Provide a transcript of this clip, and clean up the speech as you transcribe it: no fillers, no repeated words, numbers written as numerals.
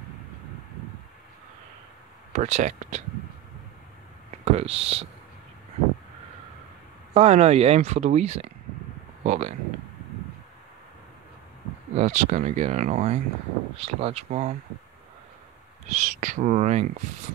Protect. Because... Oh no, you aim for the Weezing. Well then. That's gonna get annoying. Sludge Bomb. Strength.